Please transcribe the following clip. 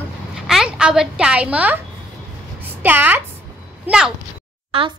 And our timer starts now.